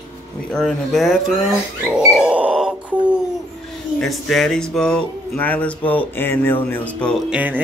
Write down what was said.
We are in the bathroom. Oh, cool. That's Daddy's boat, Nylah's boat, and Nil's boat. And